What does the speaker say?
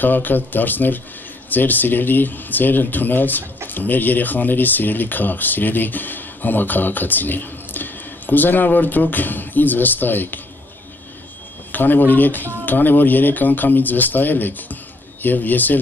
Քաղաքը դարձնել ձեր սիրելի, ձեր ընդունած, մեր երեխաների սիրելի քաղաք, սիրելի համաքաղաքացիներ։ Կուզենամ, որ դուք ինձ վստահեք, քանի որ երեք անգամ ինձ վստահել եք, եւ ես էլ։